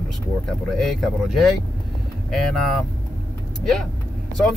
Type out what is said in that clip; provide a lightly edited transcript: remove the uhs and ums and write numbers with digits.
Underscore capital A, capital J. And yeah, so I'm